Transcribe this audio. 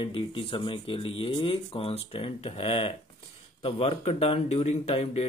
dt समय के लिए कांस्टेंट है। तो work done during time.